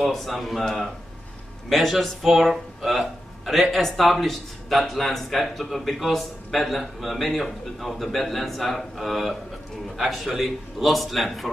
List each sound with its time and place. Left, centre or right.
0.0 s speech: centre